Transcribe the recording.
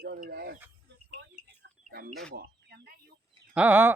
จำได้บ่ เอา